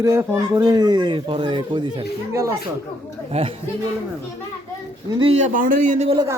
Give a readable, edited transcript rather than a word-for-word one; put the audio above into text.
Phone করে পরে কই দিস আর কি। সিঙ্গেল আছে। হ্যাঁ। সিঙ্গেল। ইন্দি ইয়া বাউন্ডারি ইন্দি বলে।